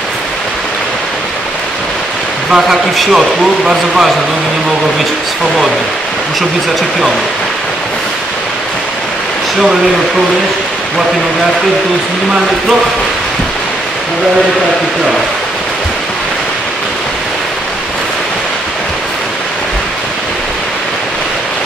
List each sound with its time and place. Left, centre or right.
2.5 s speech: centre